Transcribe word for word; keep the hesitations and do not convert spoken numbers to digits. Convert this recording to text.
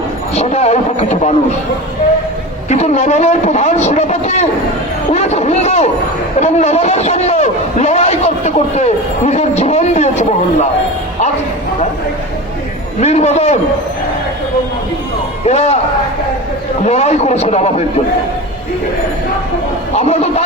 সেটা অল্প কিছু মানুষ, কিন্তু নবাবের প্রধান সেনাপতি উনি তো হিন্দু এবং নবাবের জন্য লড়াই করতে করতে নিজের জীবন দিয়েছে মহল্লা। আজ মীরমদন, এরা লড়াই করেছে নবাবের জন্য। আমরা তো।